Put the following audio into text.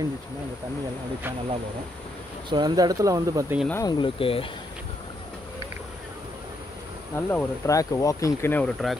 இருந்துச்சுன்னா இந்த தண்ணியெல்லாம் அப்படியே சேனலாக வரும். ஸோ அந்த இடத்துல வந்து பார்த்திங்கன்னா உங்களுக்கு நல்ல ஒரு ட்ராக், வாக்கிங்க்குன்னே ஒரு ட்ராக்.